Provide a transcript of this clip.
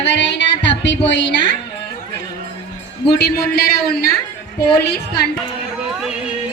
ఎవరైనా తప్పిపోయినా గుడి ముందర ఉన్న పోలీస్.